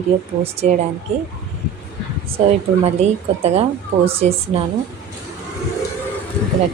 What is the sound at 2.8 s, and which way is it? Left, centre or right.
A woman's voice, right.